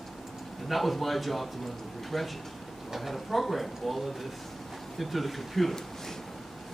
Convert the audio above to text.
And that was my job to run the regression. So I had to program all of this into the computer.